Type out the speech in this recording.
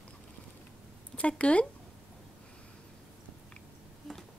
Is that good?